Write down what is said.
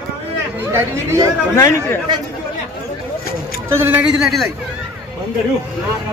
નહીં નીકળે. ચાલ, નાઈટી નાઈટી લાઈ. બંધ કર્યું.